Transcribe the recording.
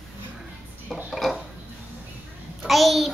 I.